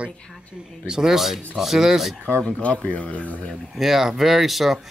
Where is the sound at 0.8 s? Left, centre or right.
Centre.